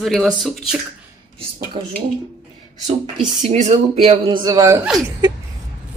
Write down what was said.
Сварила супчик. Сейчас покажу. Суп из семи залуп я его называю.